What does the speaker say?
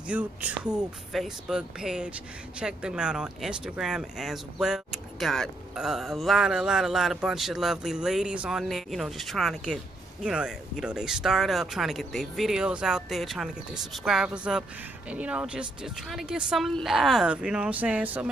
YouTube, Facebook page. Check them out on Instagram as well. Got a lot, bunch of lovely ladies on there, you know, just trying to get, you know, they start up, trying to get their videos out there, trying to get their subscribers up, and, you know, just trying to get some love, you know what I'm saying? So